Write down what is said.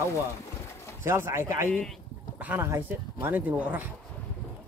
Waa 9 sac ay ka cayiin, dhaxana hayse, maalintiina waa orax.